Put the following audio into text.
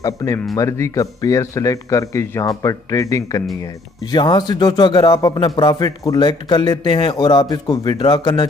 अपने मर्जी का पेयर सेलेक्ट करके यहाँ पर ट्रेडिंग करनी है। यहाँ से दोस्तों अगर आप अपना प्रॉफिट कलेक्ट कर लेते हैं और आप इसको विड्रा करना